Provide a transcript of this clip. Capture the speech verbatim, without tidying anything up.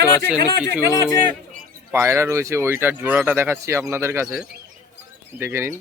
পাচ্ছেন কিছু পায়রা রয়েছে, ওইটার জোড়াটা দেখাচ্ছি আপনাদের কাছে, দেখে নিন।